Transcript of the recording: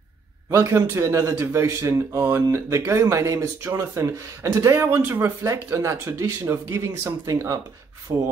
Welcome to another devotion on the go. My name is Jonathan, and today I want to reflect on that tradition of giving something up for